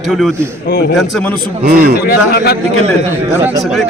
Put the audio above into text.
ठेवली होती, पण त्यांचं म्हणून सुद्धा हे केले, कारण सगळे.